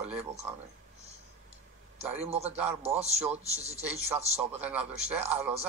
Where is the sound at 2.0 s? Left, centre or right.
Centre.